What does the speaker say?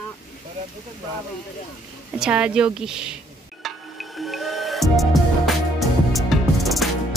अच्छा, जोगी।